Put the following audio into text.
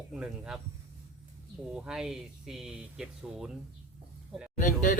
61ครับ ปู่ให้470 เน่งใจ.